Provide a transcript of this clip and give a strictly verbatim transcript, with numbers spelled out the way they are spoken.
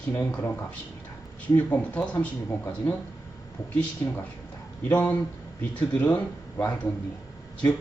그런 값입니다. 십육 번부터 삼십일 번까지는 복귀시키는 값입니다. 이런 비트들은 write only, 즉.